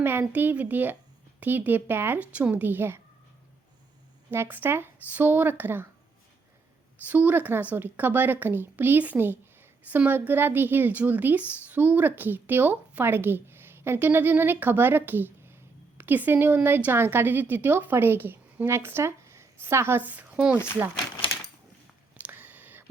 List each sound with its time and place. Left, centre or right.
0.0 s a woman's voice: right
4.3 s a woman's voice: right
7.1 s a woman's voice: right
22.1 s a sound: right